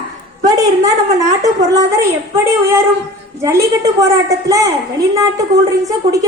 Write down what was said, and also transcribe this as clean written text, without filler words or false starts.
இப்படி இருந்தா நம்ம நாட்டு பொருளாதாரம் எப்படி உயரும்? ஜல்லிக்கட்டு போராட்டத்துல வெளிநாட்டு கூல்ட்ரிங்க்ஸ குடிக்க.